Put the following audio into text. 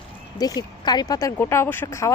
দেখি কারি পাতার গোটা অবশ্য খাওয়া।